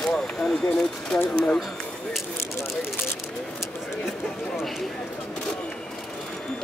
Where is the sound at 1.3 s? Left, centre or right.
Left.